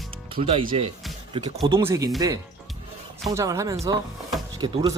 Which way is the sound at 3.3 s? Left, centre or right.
Centre.